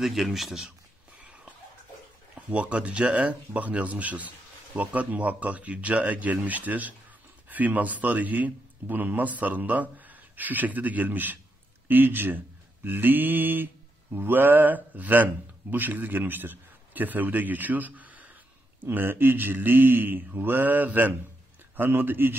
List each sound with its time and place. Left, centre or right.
0.0 s speech: centre
1.2 s a sound: right
2.5 s a man's voice: right
18.8 s a man's voice: right